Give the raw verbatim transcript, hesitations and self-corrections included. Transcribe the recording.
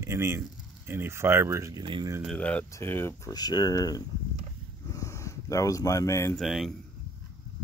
Any, any fibers getting into that tube for sure. That was my main thing.